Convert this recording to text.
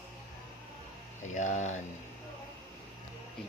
Ayan.